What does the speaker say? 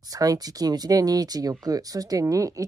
3一金打ちで2一玉、そして2一